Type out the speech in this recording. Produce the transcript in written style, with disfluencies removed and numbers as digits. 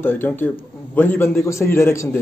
है, क्योंकि वही बंदे को सही डायरेक्शन दे।